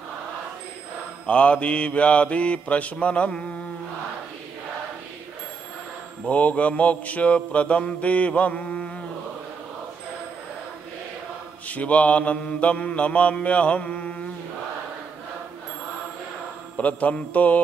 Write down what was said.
आदिव्याधि प्रशमनम भोगमोक्षप्रदं देवं शिवानंदं नमाम्यहम्। प्रथम तो।